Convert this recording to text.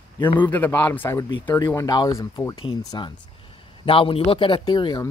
Your move to the bottom side would be $31.14. Now, when you look at Ethereum,